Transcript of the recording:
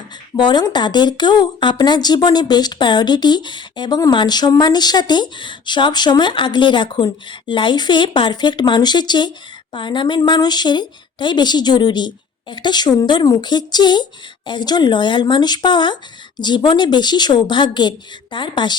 বরং তাদেরকেও আপনার জীবনে বেস্ট প্রায়োরিটি এবং মান সম্মানের সাথে সব সময় আগলে রাখুন। লাইফে পারফেক্ট মানুষের চেয়ে পার্মানেন্ট মানুষেরটাই বেশি জরুরি। একটা সুন্দর মুখের চেয়ে একজন লয়াল মানুষ পাওয়া জীবনে বেশি সৌভাগ্যের। তার পাশে।